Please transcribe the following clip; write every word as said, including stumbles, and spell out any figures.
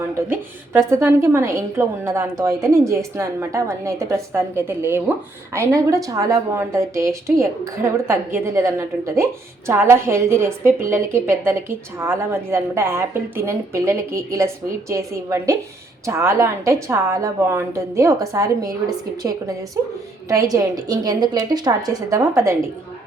ఉంటుంది. ప్రస్తుతానికి మన ఇంట్లో ఉన్న దాంతో అయితే నేను చేస్తున్నాను అనమాట. అవన్నీ అయితే ప్రస్తుతానికి అయితే లేవు. అయినా కూడా చాలా బాగుంటుంది టేస్ట్, ఎక్కడ కూడా తగ్గేది లేదన్నట్టు ఉంటుంది. చాలా హెల్దీ రెసిపీ, పిల్లలకి పెద్దలకి చాలా మంచిది అనమాట. యాపిల్ తినని పిల్లలకి ఇలా స్వీట్ చేసి ఇవ్వండి, చాలా అంటే చాలా బాగుంటుంది. ఒకసారి మీరు కూడా స్కిప్ చేయకుండా చూసి ట్రై చేయండి. ఇంకెందుకు లేట్, స్టార్ట్ చేసేద్దామా, పదండి.